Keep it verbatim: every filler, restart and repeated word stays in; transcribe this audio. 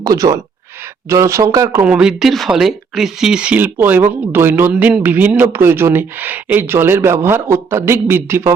জল। জনসংখ্যার ক্রমবৃদ্ধির ফলে কৃষি, শিল্প এবং দৈনন্দিন বিভিন্ন প্রয়োজনে এই জলের ব্যবহার অত্যাধিক বৃদ্ধি পাওয়া।